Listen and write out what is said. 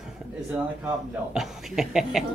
Is it on the cob? No. Okay.